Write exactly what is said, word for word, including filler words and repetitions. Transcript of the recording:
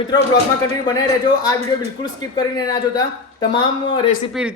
મિત્રો, બ્લોગમાં કન્ટિન્યુ બનાવી રહેજો. આ વિડીયો બિલકુલ સ્કીપ કરીને ના જોતા. તમામ રેસીપી.